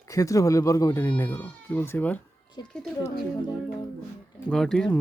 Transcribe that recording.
ক্ষেত্রফলের বর্গমিটার নির্ণয় করো। কি বলছে এবার? ঘরটির।